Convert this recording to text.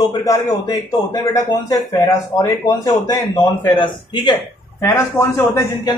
दो प्रकार के होते हैं, एक तो होते हैं बेटा कौन से, फेरस, और एक कौन से होते हैं, नॉन फेरस, ठीक है। फेरस कौन से होते हैं, जिनके